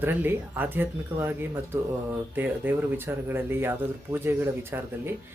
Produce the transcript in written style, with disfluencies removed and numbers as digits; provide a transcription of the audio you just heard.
ಅದರಲ್ಲಿ ಆಧ್ಯಾತ್ಮಿಕವಾಗಿ ಮತ್ತು ದೇವರ ವಿಚಾರಗಳಲ್ಲಿ, ಯಾವುದಾದ್ರೂ ಪೂಜೆಗಳ ವಿಚಾರದಲ್ಲಿ.